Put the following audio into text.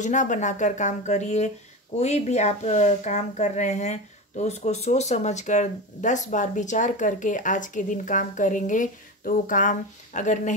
योजना बनाकर काम करिए। कोई भी आप काम कर रहे हैं तो उसको सोच समझ कर 10 बार विचार करके आज के दिन काम करेंगे तो वो काम अगर नहीं।